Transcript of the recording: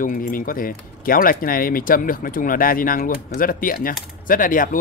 Dùng thì mình có thể kéo lệch như này mình châm được, nói chung là đa di năng luôn, nó rất là tiện nhá, rất là đẹp luôn.